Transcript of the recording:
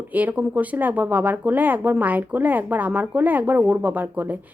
এরকম করছিল, একবার বাবার কোলে, একবার মায়ের কোলে, একবার আমার কোলে, একবার ওর বাবার কোলে।